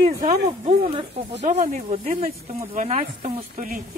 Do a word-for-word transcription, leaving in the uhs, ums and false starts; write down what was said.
Замок був у нас побудований в одинадцятому-дванадцятому столітті.